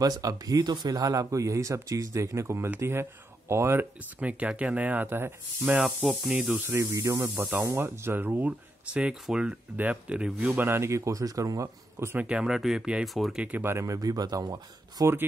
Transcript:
बस अभी तो फ़िलहाल आपको यही सब चीज़ देखने को मिलती है और इसमें क्या क्या नया आता है मैं आपको अपनी दूसरी वीडियो में बताऊंगा। ज़रूर से एक full depth review बनाने की कोशिश करूंगा, उसमें camera to API 4K के बारे में भी बताऊंगा। 4K।